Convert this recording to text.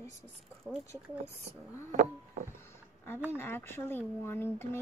This is cool jiggly slime. I've been actually wanting to make.